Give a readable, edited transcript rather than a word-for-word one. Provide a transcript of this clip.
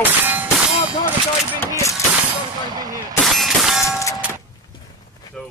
Oh, target's already been hit. Target's already been hit. So.